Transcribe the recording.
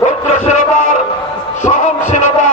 ধৈর্যশীলতার, সহনশীলতার।